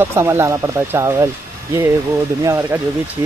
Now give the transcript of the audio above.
सब सामान लाना पड़ता है, चावल ये वो दुनिया भर का जो भी चीज़।